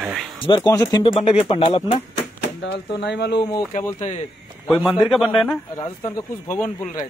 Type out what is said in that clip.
इस बार कौन से थीम पे बन रहा है भैया पंडाल अपना? पंडाल तो नहीं मालूम, वो क्या बोलते हैं, कोई मंदिर का बन रहा है ना? राजस्थान का कुछ भवन बोल रहा है।